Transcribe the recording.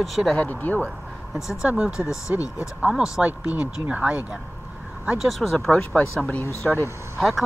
Shit I had to deal with. And since I moved to the city, it's almost like being in junior high again. I just was approached by somebody who started heckling.